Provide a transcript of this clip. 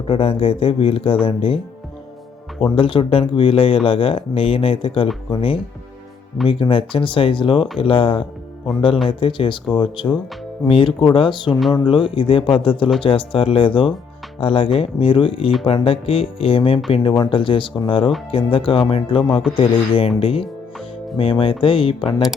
చుట్టడానికి అయితే వీలు కదండి. ఉండలు చుట్టడానికి వీలయ్యేలాగా నెయ్యినైతే కలుపుకొని మీకు నచ్చిన సైజులో ఇలా ఉండలను అయితే చేసుకోవచ్చు. మీరు కూడా సున్నుండలు ఇదే పద్ధతిలో చేస్తారు లేదో, అలాగే మీరు ఈ పండక్కి ఏమేం పిండి వంటలు చేసుకున్నారో కింద కామెంట్లో మాకు తెలియజేయండి. మేమైతే ఈ పండగ.